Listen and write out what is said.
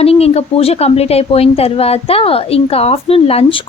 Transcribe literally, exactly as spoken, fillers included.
Morning ఇంకా పూజ complete అయిపోయిన తర్వాత ఇంకా ఆఫ్టర్నూన్ లంచ్.